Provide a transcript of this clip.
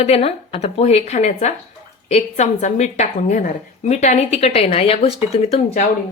मध्ये ना आता पोहे खाण्याचा एक चमचा मीठ टाकून घेणार. मीठ आणि तिखट आहे ना, या गोष्टी तुम्ही तुमच्या आवडीने.